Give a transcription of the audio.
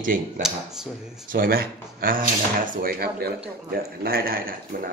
ริงๆนะครับ สวย สวยไหมนะฮะสวยครับเดี๋ยวได้มะนาว